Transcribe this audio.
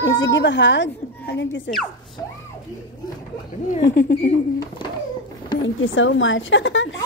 Is you give a hug? Hug and kisses. Thank you so much.